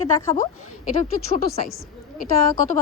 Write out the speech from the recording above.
দেখাবো, এটা একটু ছোট সাইজ। এটা কত?